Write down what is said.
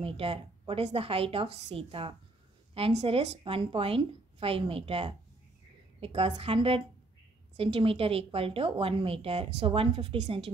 What is the height of Seetha? Answer is 1.5 meter, because 100 centimeter equal to 1 meter. So 150 cm